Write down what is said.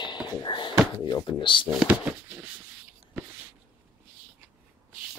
Here, let me open this thing.